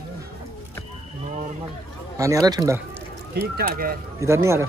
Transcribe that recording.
Normal. पानी आ रहा है ठंडा? ठीक ठाक है। इधर नहीं आ रहा?